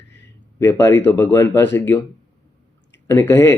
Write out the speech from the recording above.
વેપારી તો ભગવાન પાસે ગયો અને કહે.